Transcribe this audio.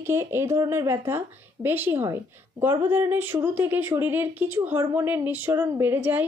এই ধরনের ব্যথা বেশি হয়। গর্ভধারণের শুরু থেকে শরীরের কিছু হরমোনের নিঃসরণ বেড়ে যায়।